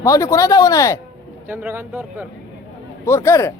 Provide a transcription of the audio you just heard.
माऊली, कोणा दावण आहे? चंद्रकांत तोरकर. तोरकर.